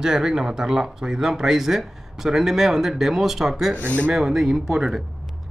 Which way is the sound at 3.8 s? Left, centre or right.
Left.